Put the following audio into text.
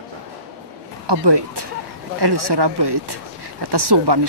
A böjt. Először a böjt. Hát a szóban is.